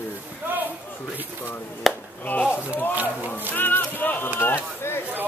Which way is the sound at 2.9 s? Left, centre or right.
Right.